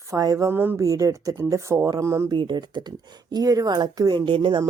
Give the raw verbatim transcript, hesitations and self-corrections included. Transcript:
Five M M Bede എടുത്തിട്ടുണ്ട്, four M M Bede എടുത്തിട്ടുണ്ട്. ഈ ഒരു വളക്ക് വേണ്ടി തന്നെ നമ്മൾ.